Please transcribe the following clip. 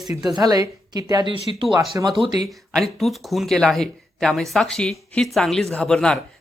सिद्ध झालंय की त्या दिवशी तू आश्रमात होती आणि तूच खून केला आहे. त्यामुळे साक्षी ही चांगलीच घाबरणार.